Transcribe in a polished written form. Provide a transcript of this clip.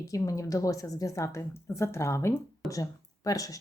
Які мені вдалося зв'язати за травень. Отже, перше,